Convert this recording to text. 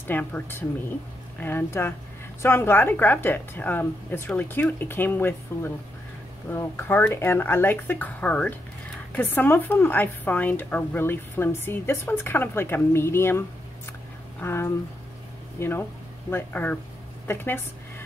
Stamper to me. And so I'm glad I grabbed it. It's really cute. It came with a little card, and I like the card because some of them I find are really flimsy. This one's kind of like a medium, you know, or thickness.